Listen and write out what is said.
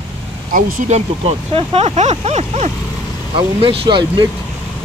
I will sue them to court. I will make sure I make.